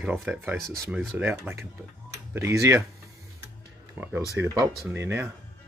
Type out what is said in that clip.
Get off that face, it smooths it out, make it a bit easier. You might be able to see the bolts in there now.